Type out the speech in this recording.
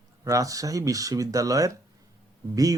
রাজশাহী বিশ্ববিদ্যালয়ের বি।